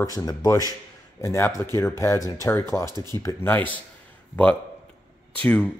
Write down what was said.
In the bush and the applicator pads and terrycloths to keep it nice. But to